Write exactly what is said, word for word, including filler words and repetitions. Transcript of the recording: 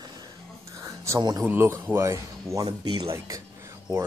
Someone who look who I want to be like, or.